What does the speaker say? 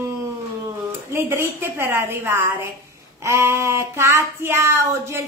Le dritte per arrivare. Katia, oggi è il